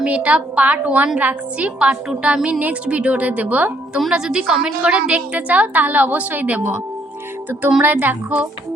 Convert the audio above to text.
আমি এটা পার্ট 1 রাখছি, পার্ট 2টা আমি নেক্সট ভিডিওতে দেব। তোমরা যদি কমেন্ট করে দেখতে চাও তাহলে অবশ্যই দেব। তো তোমরা দেখো।